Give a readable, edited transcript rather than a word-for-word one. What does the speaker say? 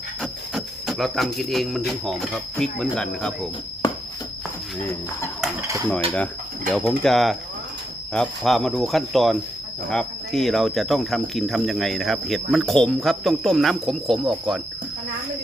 เราตำกินเองมันถึงหอมครับพริกเหมือนกันนะครับ ผม นี่ สักหน่อยนะเดี๋ยวผมจะ ครับพามาดูขั้นตอนนะครับ ที่เราจะต้องทำกินทำยังไงนะครับ เห็ดมันขมครับ ต้องต้มน้ำขมๆออกก่อน ถ้าน้ำไม่